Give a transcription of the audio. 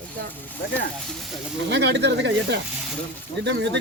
അണ്ണൻ കാട്ടിത്തരത് കയ്യട്ടെ. ഇതിന്റെ മേത്ത്.